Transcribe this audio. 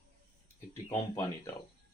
একটি কোম্পানি তাও।